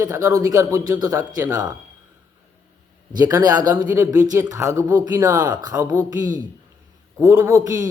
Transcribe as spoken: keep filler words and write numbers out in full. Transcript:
থাকার অধিকার পর্যন্ত থাকছে না, যেখানে আগামী দিনে বেঁচে থাকবো কি না, খাবো কি, করবো কি।